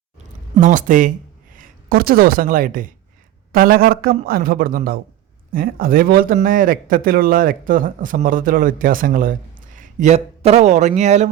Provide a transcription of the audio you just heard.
നമസ്തേ. കുറച്ച് ദിവസങ്ങളായിട്ടേ തലകറക്കം അനുഭവപ്പെടുന്നുണ്ടാവും. അതേപോലെ തന്നെ രക്തസമ്മർദ്ദത്തിലുള്ള വ്യത്യാസങ്ങൾ, എത്ര ഉറങ്ങിയാലും.